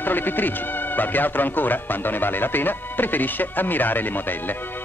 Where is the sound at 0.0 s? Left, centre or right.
Left.